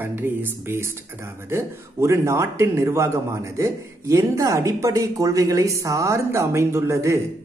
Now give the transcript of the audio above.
Country is based. அதாவது ஒரு நாட்டின் நிர்வாகமானது எந்த அடிப்படை கொள்கைகளை சார்ந்து அமைந்துள்ளது.